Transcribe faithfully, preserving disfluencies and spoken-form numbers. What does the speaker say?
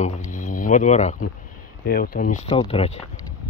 Во дворах. Я его там не стал драть.